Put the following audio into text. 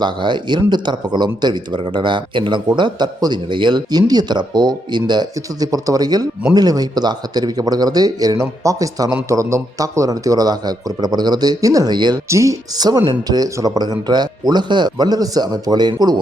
இரண்டு தரப்புகளும் தெரிவித்து வருகின்றன. எனினும் கூட தற்போதைய நிலையில் இந்திய தரப்பு இந்த யுத்தத்தை பொறுத்தவரையில் முன்னிலை வகிப்பதாக தெரிவிக்கப்படுகிறது. எனினும் பாகிஸ்தானும் தொடர்ந்தும் தாக்குதல் நடத்தி வருவதாக குறிப்பிடப்படுகிறது. இந்த நிலையில் G7 என்று சொல்லப்படுகின்ற உலக வல்லரசு அமைப்புகளின் குழு.